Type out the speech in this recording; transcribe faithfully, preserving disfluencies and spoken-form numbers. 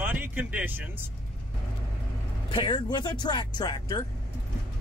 Muddy conditions, paired with a track tractor.